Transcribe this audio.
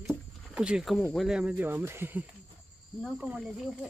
Pucha, cómo huele a medio hambre. No, como les digo, pues,